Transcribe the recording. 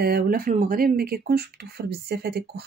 ولا في المغرب ما كيكونش متوفر بزاف هذيك.